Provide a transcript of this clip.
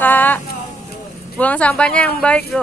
Kak. Buang sampahnya yang baik dong.